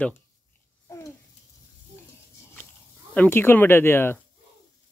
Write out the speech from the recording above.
আমি কি করবো এটা দেয়া?